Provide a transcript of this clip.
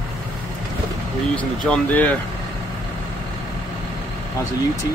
We're using the John Deere as a UT.